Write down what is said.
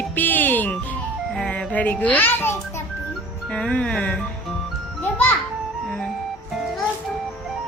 Pink, হ্যাঁ, very good. আর একটা pink. হ্যাঁ। দেবা? হ্যাঁ।